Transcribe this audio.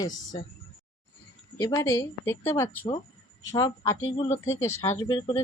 এসছে। এবারে দেখতে পাচ্ছ সব আটিগুলো থেকে শ্বাস বের করে।